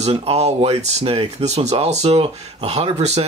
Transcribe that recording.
Is an all-white snake. This one's also 100%